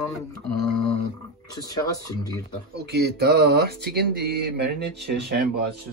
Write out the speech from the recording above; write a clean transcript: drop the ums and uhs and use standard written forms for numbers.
ཆུ་ཚོད་ཕྱེད་ཀ་ཕྱིན་འགྲིག་ད། ཨོ་ཁེ། ད་ཅི་ཀེན་འདི་མེ་རི་ནེཊ་བྱས་བཞག་ཡིན་པ། ཆུ་